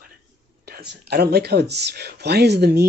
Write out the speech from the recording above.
But it doesn't. I don't like how it's. Why is the me